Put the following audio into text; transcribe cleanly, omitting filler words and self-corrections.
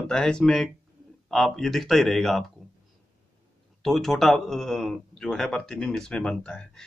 बनता है इसमें, आप ये दिखता ही रहेगा आपको, तो छोटा जो है प्रतिबिंब इसमें बनता है।